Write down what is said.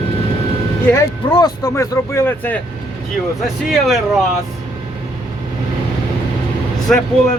І геть просто ми зробили це діло. Засіяли раз. Все поле.